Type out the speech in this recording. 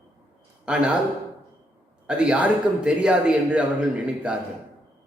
ஆனால் அது யாருக்கும் தெரியாது என்று அவர்கள் நினைத்தார்கள்.